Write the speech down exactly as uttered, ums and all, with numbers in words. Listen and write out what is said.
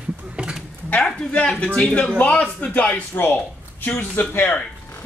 After that, the team that lost the dice roll chooses a pairing.